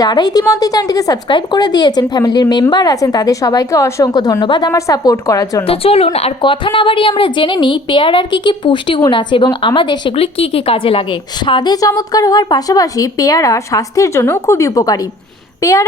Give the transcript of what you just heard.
যারা ইতিমধ্যে চ্যানেলটিকে সাবস্ক্রাইব করে দিয়েছেন, ফ্যামিলির মেম্বার আছেন, তাদের সবাইকে অসংখ্য ধন্যবাদ আমার সাপোর্ট করার জন্য। তো চলুন আর কথা না বাড়িয়ে আমরা জেনে নিই পেয়ারার কি কি পুষ্টিগুণ আছে এবং আমাদের সেগুলি কি কি কাজে লাগে। স্বাদে চমৎকার হওয়ার পাশাপাশি পেয়ারা স্বাস্থ্যের জন্য খুবই উপকারী। পেয়ারা।